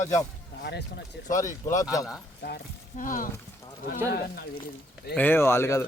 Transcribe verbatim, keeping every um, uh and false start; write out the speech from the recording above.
Jam, sorry, gulab jam. ఏ వాళ్ళు కాదు.